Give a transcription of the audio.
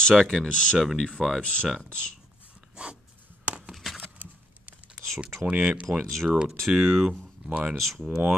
Second is 75 cents. So 28.02 minus 1.